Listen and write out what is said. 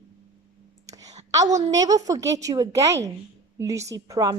I will never forget you again, Lucy promised.